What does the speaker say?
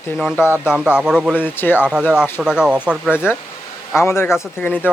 3 1টা দামটা আবারও বলে দিচ্ছি, 8800 টাকা অফার প্রাইজে আমাদের কাছে থেকে নিতে।